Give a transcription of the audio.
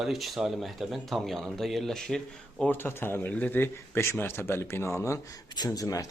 2 saylı məktəbin tam yanında yerləşir. Orta təmirlidir. 5 mərtəbəli binanın 3-cü mərtəbəsində.